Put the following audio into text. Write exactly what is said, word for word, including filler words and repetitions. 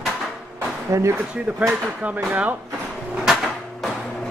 And you can see the paper coming out.